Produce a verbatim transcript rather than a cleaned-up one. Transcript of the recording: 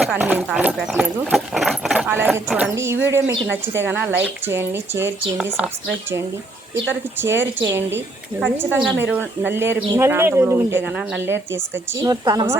కానీ నేను తాలింపు పెట్టలేదు. అలాగే చూడండి, ఈ వీడియో మీకు నచ్చితే కనుక లైక్ చేయండి, షేర్ చేయండి, సబ్స్క్రైబ్ చేయండి, ఇతరులకు షేర్ చేయండి. ఖచ్చితంగా మీరు నల్లేరు మీ ప్రాంతంలో ఉంటే కనుక నల్లేరు తీసుకొచ్చి.